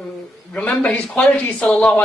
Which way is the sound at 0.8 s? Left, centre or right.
Centre.